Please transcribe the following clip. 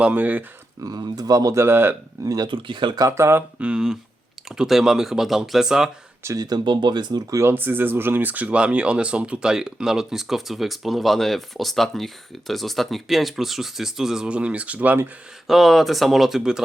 Mamy dwa modele miniaturki Hellcata. Tutaj mamy chyba Dauntlessa, czyli ten bombowiec nurkujący ze złożonymi skrzydłami. One są tutaj na lotniskowcu wyeksponowane w ostatnich, to jest ostatnich 5 plus szósty 100 ze złożonymi skrzydłami. No, te samoloty były